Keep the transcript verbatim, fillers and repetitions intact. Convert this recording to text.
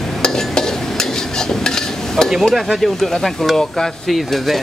Okey, mudah saja untuk datang ke lokasi Z Z.